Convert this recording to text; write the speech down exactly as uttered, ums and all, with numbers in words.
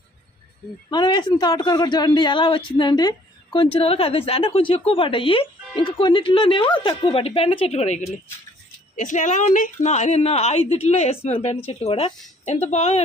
మనం వేసిన తోటకూర కూడా చూడండి ఎలా వచ్చిందండి. కొంచెం రోజులకు అదే, అంటే కొంచెం ఎక్కువ పడ్డాయి, ఇంకా కొన్నిటిలోనేమో తక్కువ పడ్డాయి. బెండ చెట్లు కూడా ఇక్కడ అసలు ఎలా ఉన్నాయి? నా నిన్న ఐదుట్లో వేస్తున్నాను బెండ చెట్లు కూడా ఎంత బాగా.